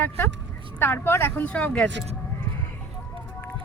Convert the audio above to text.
রাখতাম, তারপর এখন সব গেছে।